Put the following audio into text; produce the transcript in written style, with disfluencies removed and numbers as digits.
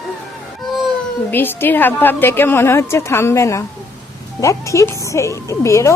বৃষ্টির হাব ভাব দেখে মনে হচ্ছে থামবে না। দেখ ঠিক সেই বেরো।